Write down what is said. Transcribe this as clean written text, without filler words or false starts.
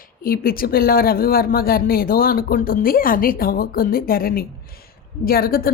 ఈ పిచ్చి పిల్ల రవివర్మ గారిని ఏదో అనుకుంటుంది అని నవ్వుకుంది ధరణి. జరుగుతున్న.